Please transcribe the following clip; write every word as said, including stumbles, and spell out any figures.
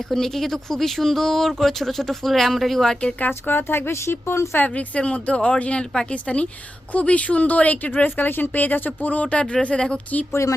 দেখো, নেকে কিন্তু খুবই সুন্দর করে ছোট ছোট ফুলের এমব্রয়ডারি ওয়ার্কের কাজ করা থাকবে। শিপন ফ্যাব্রিক্সের মধ্যে অরিজিনাল পাকিস্তানি খুবই সুন্দর একটি ড্রেস কালেকশন পেয়ে যাচ্ছে। পুরোটা ড্রেসে দেখো কি পরিমাণ।